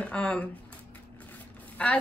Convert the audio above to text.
I